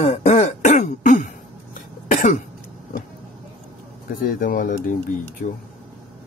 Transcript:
Kasi ito, mga lodi, yung video.